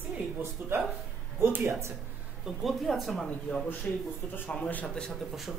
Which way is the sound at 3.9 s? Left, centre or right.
Left.